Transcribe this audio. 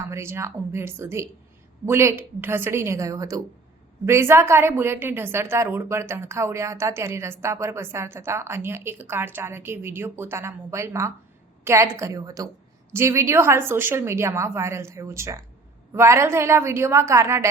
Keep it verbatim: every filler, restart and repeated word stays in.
કામરેજના ઉંભેળ સુધી બુલેટ ઢસડીને ગયો હતો. બ્રેઝા કારે બુલેટને ઢસડતા રોડ પર તણખા ઉડ્યા હતા, ત્યારે રસ્તા પર પસાર થતા અન્ય એક કાર ચાલકે વિડીયો પોતાના મોબાઈલમાં કેદ કર્યો હતો, જે વિડીયો હાલ સોશિયલ મીડિયામાં વાયરલ થયો છે. વાયરલ થયેલા વિડીયોમાં કારના.